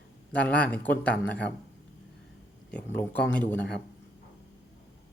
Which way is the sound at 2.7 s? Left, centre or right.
Centre.